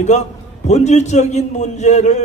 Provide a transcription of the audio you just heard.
그러니까 본질적인 문제를.